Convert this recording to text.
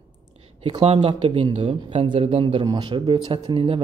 He climbed up the window. Pəncərədən dırmaşır böyük çətinliklə.